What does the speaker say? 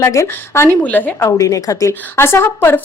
लागेल आणि मुलं हे आवडीने खातील. असा हा परफेक्ट.